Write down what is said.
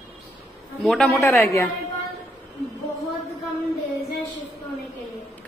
मोटा मोटा रह गया। बहुत कम डेज है शिफ्ट होने के लिए।